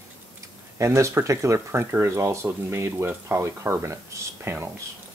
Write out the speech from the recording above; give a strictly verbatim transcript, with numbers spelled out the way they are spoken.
And this particular printer is also made with polycarbonate panels.